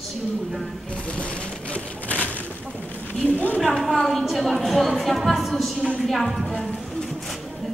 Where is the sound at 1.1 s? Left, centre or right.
Left.